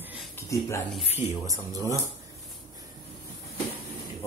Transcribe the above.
Ki te planifye, ou wè sa m di w la?